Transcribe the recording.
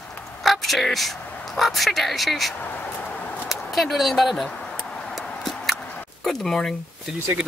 Oopsies. Oopsie daisies. Can't do anything about it now. Good morning. Did you say good